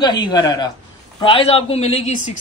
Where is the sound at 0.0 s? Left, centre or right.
Centre.